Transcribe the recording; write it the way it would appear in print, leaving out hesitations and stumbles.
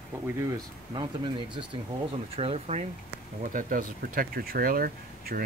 What we do is mount them in the existing holes on the trailer frame, and what that does is protect your trailer during